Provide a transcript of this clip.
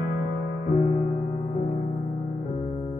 (no speech)